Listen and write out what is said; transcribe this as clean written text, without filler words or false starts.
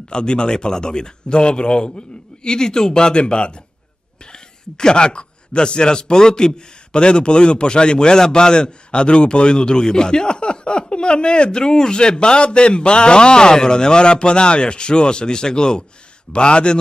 Ali ima lepa ladovina. Dobro, idite u Baden-Baden. Kako? Da se raspolutim, pa da jednu polovinu pošaljem u jedan Baden, a drugu polovinu u drugi Baden. Ja, ma ne, druže, Baden-Baden. Dobro, ne mora ponavljaš, čuo sam, nisam gluv. Baden.